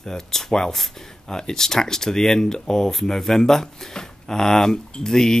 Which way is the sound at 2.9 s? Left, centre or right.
Centre.